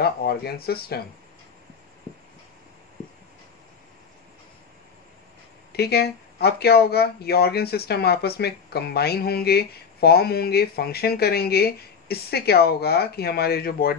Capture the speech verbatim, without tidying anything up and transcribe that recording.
Organ system. ठीक है, अब क्या होगा, ये ऑर्गन सिस्टम आपस में कंबाइन होंगे, फॉर्म होंगे, फंक्शन करेंगे। इससे क्या होगा कि हमारे जो बॉडी